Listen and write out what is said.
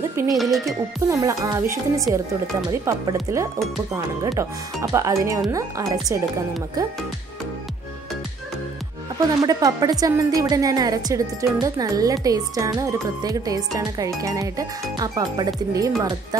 പിന്നെ ഇതിലേക്ക് ഉപ്പ് നമ്മൾ ആവശ്യത്തിന് ചേർത്ത് കൊടുത്താൽ മതി. പപ്പടത്തിൽ ഉപ്പ് കാണും കേട്ടോ. അപ്പോൾ അതിനെ ഒന്ന് അരച്ചെടുക്കാം നമുക്ക്. അപ്പോൾ നമ്മുടെ പപ്പട ചമ്മന്തി ഇവിടെ ഞാൻ അരച്ചെടുത്തിട്ടുണ്ട്. നല്ല ടേസ്റ്റാണ്, ഒരു പ്രത്യേക ടേസ്റ്റാണ് കഴിക്കാനായിട്ട്. ആ പപ്പടത്തിന്റെയും വറുത്ത